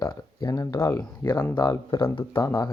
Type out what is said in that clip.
ஏனென்றால் இறந்தால் பிறந்து தான் ஆக.